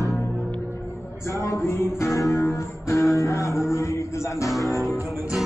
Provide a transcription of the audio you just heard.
Don't be drive away, 'cause I never let 'em come and take.